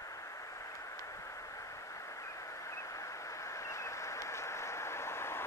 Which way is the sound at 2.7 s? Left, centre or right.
Left.